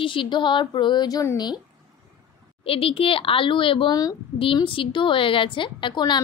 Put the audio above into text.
সিদ্ধ হওয়ার প্রয়োজন নেই। এদিকে আলু এবং ডিম সিদ্ধ হয়ে গেছে। এখন আমি